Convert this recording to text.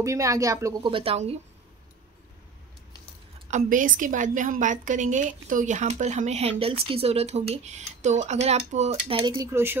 भी मैं आगे आप लोगों को बताऊंगी। अब बेस के बाद में हम बात करेंगे तो यहाँ पर हमें हैंडल्स की ज़रूरत होगी। तो अगर आप डायरेक्टली क्रोशे